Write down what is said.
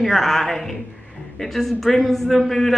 Your eye. It just brings the mood.